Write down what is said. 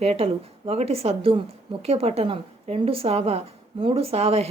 పేటలు. 1 సద్దూమ్ ముఖ్య పట్టణం. 2 సాబా. 3 సావెహ.